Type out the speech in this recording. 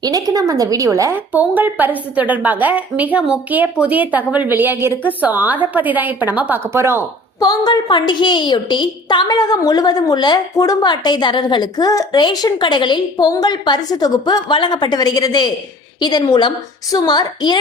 இன்னைக்கு நம்ம அந்த வீடியோல பொங்கல் பரிசு தொடர்பாக மிக முக்கிய புதிய தகவல் வெளியாகி இருக்கு. சோ அதை பத்தி தான் இப்ப நம்ம பார்க்க போறோம். பொங்கல் பண்டிகையையொட்டி தமிழகம் முழுவதும் உள்ள குடும்ப அட்டைதாரர்களுக்கு ரேஷன் கடைகளில் பொங்கல் பரிசு தொகுப்பு வழங்கப்பட்டு வருகிறது. இதன் மூலம் சுமார்